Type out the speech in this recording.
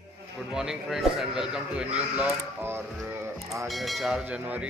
Good morning friends and welcome to a new blog. और आज है 4 जनवरी।